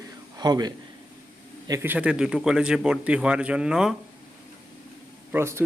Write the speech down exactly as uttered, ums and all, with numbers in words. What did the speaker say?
হবে। একই সাথে দুটো কলেজে ভর্তি হওয়ার জন্য প্রস্তুত।